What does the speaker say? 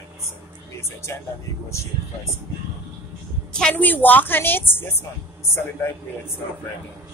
So me say China negotiate price. Can we walk on it? Yes, man. Solid like we it's not right now.